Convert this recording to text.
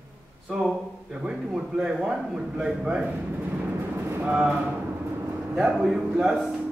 So we are going to multiply 1 multiplied by W plus.